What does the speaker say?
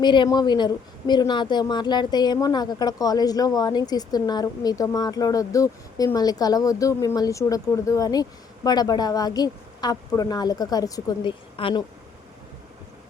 మీరేమో వినరు. మీరు నాతో మాట్లాడితే ఏమో నాకు అక్కడ కాలేజ్లో వార్నింగ్స్ ఇస్తున్నారు. మీతో మాట్లాడొద్దు, మిమ్మల్ని కలవొద్దు, మిమ్మల్ని చూడకూడదు అని బడబడా వాగి అప్పుడు నాలుక కరుచుకుంది అను.